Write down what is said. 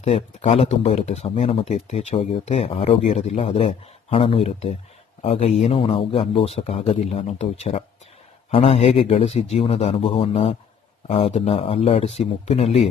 ಕಾಲ ತುಂಬ ಇರುತ್ತೆ, ಸಮಯ ನಮ್ಮ ಯಥೇಚ್ಛವಾಗಿರುತ್ತೆ, ಆರೋಗ್ಯ ಇರೋದಿಲ್ಲ, ಆದರೆ ಹಣನೂ ಇರುತ್ತೆ. ಆಗ ಏನೂ ನಾವು ಅನುಭವಿಸೋಕ್ಕಾಗೋದಿಲ್ಲ ಅನ್ನೋಂಥ ವಿಚಾರ. ಹಣ ಹೇಗೆ ಗಳಿಸಿ ಜೀವನದ ಅನುಭವವನ್ನು ಅದನ್ನು ಅಲ್ಲಾಡಿಸಿ ಮುಪ್ಪಿನಲ್ಲಿ.